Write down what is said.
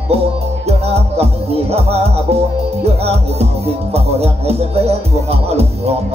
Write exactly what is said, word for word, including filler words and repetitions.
โบอยู่น้ำกับพี่ข้ามาโบอยู่น้ำให้เฝ้าวิ่งเฝ้าแรงให้เป็นเว้นพวกข้ามาลงรอง